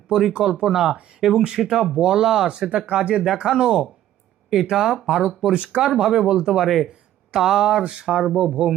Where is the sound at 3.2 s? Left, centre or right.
Centre.